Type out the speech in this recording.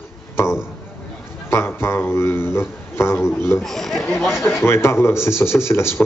Par là, par là. Oui, par là, c'est ça. Ça, c'est la